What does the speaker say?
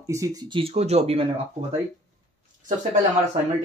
इसी चीज को जो अभी मैंने आपको बताई। सबसे पहले हमारा।